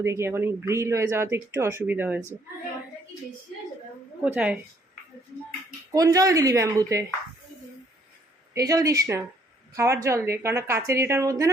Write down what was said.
দেখি এখন এই গ্রিল হয়ে যাওয়াতে একটু অসুবিধা হয়েছে। কোথায় কোন জল দিলি ব্যাম্বুতে? এই জল দিস না, খাওয়ার জল দে, কারণ কাচের এটার মধ্যে না।